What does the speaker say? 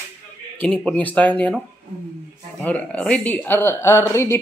Kini pod nga style niya, no? Ready.